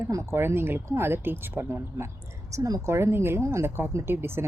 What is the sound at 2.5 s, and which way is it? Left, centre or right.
Speech, right.